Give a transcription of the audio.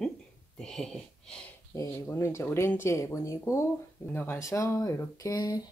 네. 예, 이거는 이제 오렌지 에보니고 건너가서 이렇게.